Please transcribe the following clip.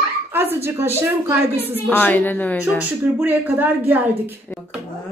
Azıcık aşım, kaygısız başım. Aynen öyle. Çok şükür buraya kadar geldik. Bakalım.